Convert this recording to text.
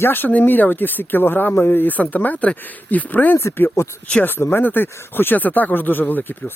Я ще не міряв ті всі кілограми і сантиметри, і в принципі, от чесно, в мене хоча це також дуже великий плюс.